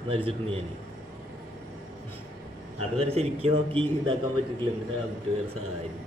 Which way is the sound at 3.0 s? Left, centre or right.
Right.